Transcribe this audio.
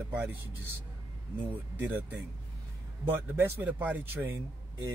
Potty, she just knew, did her thing. But the best way to potty train is